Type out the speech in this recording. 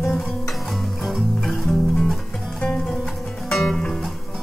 (no speech)